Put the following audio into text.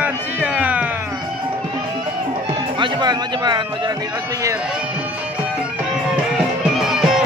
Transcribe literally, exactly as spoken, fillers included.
Siap. Maju pan, maju pan, maju di atas pinggir.